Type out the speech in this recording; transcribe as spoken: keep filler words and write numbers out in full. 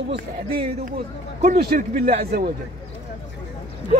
وبوس الحديد وبوس كله شرك بالله عز وجل.